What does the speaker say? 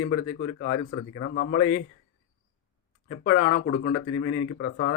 ചെയ്യുമ്പോഴത്തേക്ക് ഒരു കാര്യം ശ്രദ്ധിക്കണം. നമ്മൾ ഈ എപ്പോഴാണോ കൊടുക്കേണ്ടത്, തിരുമേനി എനിക്ക് പ്രസാദം.